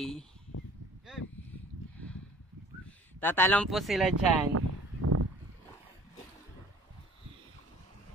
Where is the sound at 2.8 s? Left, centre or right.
Centre.